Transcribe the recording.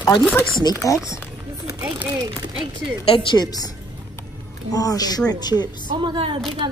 Are these like snake eggs? This is egg chips. Egg chips. Oh, shrimp chips. Oh my God, they got